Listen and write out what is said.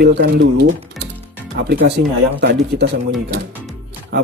Tampilkan dulu aplikasinya yang tadi kita sembunyikan.